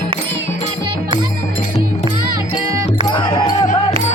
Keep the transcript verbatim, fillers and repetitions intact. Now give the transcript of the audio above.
राजे पाहत तुझी वाट.